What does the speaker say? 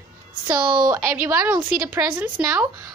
So everyone will see the presents now.